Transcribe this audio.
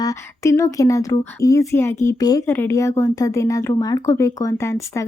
ತಿನ್ನೋಕೇನಾದರೂ ಈಸಿಯಾಗಿ ಬೇಗ ರೆಡಿಯಾಗುವಂಥದ್ದು ಏನಾದರೂ ಮಾಡ್ಕೋಬೇಕು ಅಂತ ಅನಿಸ್ದಾಗ.